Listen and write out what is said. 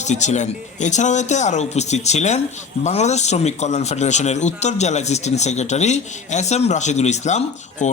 ছিলেন। এছাড়াও এতে আরও উপস্থিত ছিলেন বাংলাদেশ শ্রমিক কল্যাণ ফেডারেশনের উত্তর জেলা assistant secretary SM Rashidul Islam ও